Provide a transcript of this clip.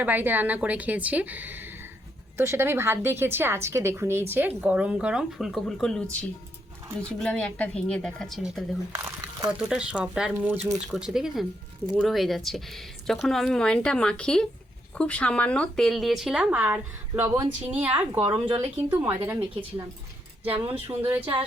বাড়িতে রান্না করে খেয়েছি, তো সেটা আমি ভাত দিয়ে খেয়েছি। আজকে দেখুন এই যে গরম গরম ফুলকো ফুলকো লুচিগুলো আমি একটা ভেঙে দেখাচ্ছি। ভেতরে দেখুন কতটা সফট আর মুচমুচ করছে, দেখেছেন গুঁড়ো হয়ে যাচ্ছে। যখন আমি ময়নটা মাখি খুব সামান্য তেল দিয়েছিলাম আর লবণ, চিনি আর গরম জলে কিন্তু ময়দাটা মেখেছিলাম। যেমন সুন্দর হয়েছে। আর